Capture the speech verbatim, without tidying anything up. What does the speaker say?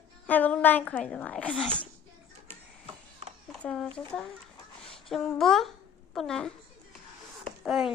Ha, bunu ben koydum arkadaşlar. Şimdi bu bu ne? Böyle.